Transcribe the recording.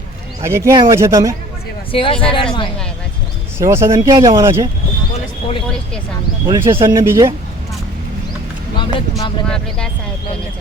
આજે ક્યાં આવ્યા છે તમે? સેવા સદનમાં. આવ્યા છે. સેવા સદન ક્યાં જવાના છે? Police station. Police સ્ટેશનને બીજે? મામલતદાર સાહેબ.